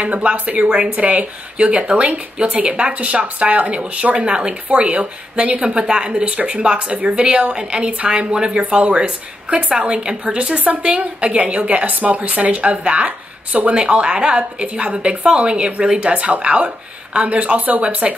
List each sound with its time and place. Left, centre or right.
0.0 s a woman's voice: right